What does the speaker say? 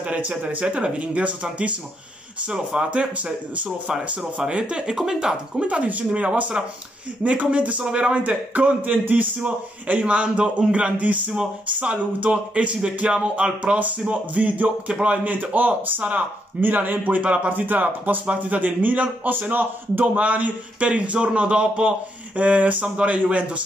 Eccetera, eccetera. Vi ringrazio tantissimo se lo fate, se lo farete, e commentate, commentate dicendomi la vostra nei commenti, sono veramente contentissimo e vi mando un grandissimo saluto e ci becchiamo al prossimo video, che probabilmente o sarà Milan-Empoli per la partita post partita del Milan, o se no domani per il giorno dopo Sampdoria-Juventus.